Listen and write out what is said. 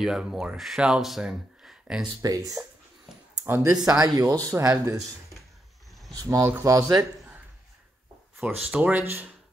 You have more shelves and space. On this side, you also have this small closet for storage.